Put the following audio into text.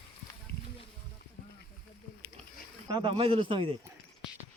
తర్వాత అమ్మాయి తెలుస్తాం ఇది.